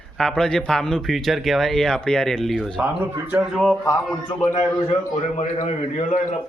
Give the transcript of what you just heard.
આપણે જે ફાર્મનું ફ્યુચર કહેવાય એ આપણી આ રેલીઓ છે. ફાર્મનું ફ્યુચર જુઓ, ફાર્મ ઊંચું બનાવેલું છે. કોરે મરે તમે વિડીયો લો એટલે.